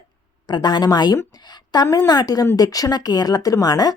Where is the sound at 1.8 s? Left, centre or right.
Left.